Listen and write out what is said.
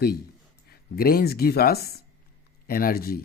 Grains give us energy.